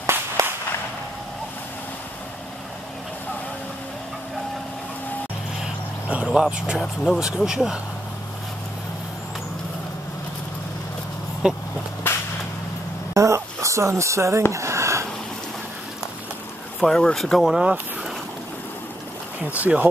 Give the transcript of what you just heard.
Another lobster trap from Nova Scotia. Now, the sun's setting. Fireworks are going off. Can't see a whole